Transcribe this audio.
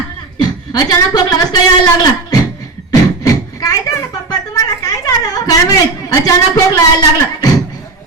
अचानक खोकला कसं काय यायला लागला? काय झालं पप्पा, तुम्हाला काय झालं? काय माहित, अचानक खोकला यायला लागला.